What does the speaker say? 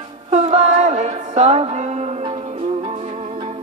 Violets are blue.